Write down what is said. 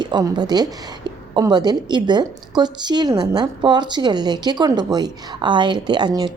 9-ൽ ഇത് കൊച്ചിയിൽ നിന്ന് പോർച്ചുഗലിലേക്ക് കൊണ്ടുപോയി. 1500.